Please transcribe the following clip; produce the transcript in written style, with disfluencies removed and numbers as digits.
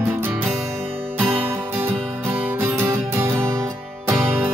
(no speech)